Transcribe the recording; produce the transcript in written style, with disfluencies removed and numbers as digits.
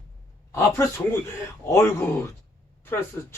아, 프랑스 전국. 어이구, 프랑스.